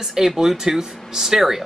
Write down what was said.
A Bluetooth stereo.